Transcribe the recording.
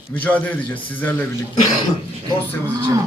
Mücadele edeceğiz sizlerle birlikte. Tosya'mız için.